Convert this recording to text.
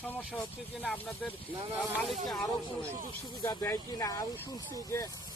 সমস্যা হচ্ছে কিনা, আপনাদের মালিককে আরো কোনো সুযোগ সুবিধা দেয় কিনা? আমি শুনছি যে